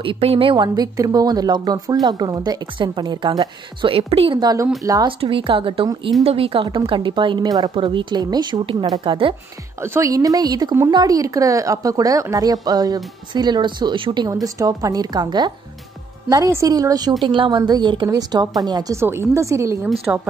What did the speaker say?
இப்பயுமே 1 வீக் திரும்பவும் அந்த lockdown, full lockdown வந்து எக்ஸ்டெண்ட் பண்ணியிருக்காங்க. ஸோ எப்படி இருந்தாலும் லாஸ்ட் வீக் ஆகட்டும் இந்த வீக் ஆகட்டும் கண்டிப்பாக இனிமேல் வரப்போகிற வீக்லேயுமே ஷூட்டிங் நடக்காது. ஸோ இனிமேல் இதுக்கு முன்னாடி இருக்கிற அப்போ கூட நிறைய சீரியலோட ஷூட்டிங்கை வந்து ஸ்டாப் பண்ணியிருக்காங்க. நிறைய சீரியலோட ஷூட்டிங்லாம் வந்து ஏற்கனவே ஸ்டாப் பண்ணியாச்சு. ஸோ இந்த சீரியலையும் ஸ்டாப்.